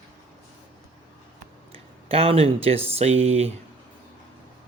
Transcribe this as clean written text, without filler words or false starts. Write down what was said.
9174